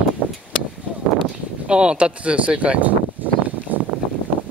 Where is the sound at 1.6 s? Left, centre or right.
Right.